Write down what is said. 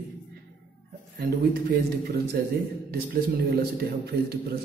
And with phase difference as a displacement velocity have phase difference.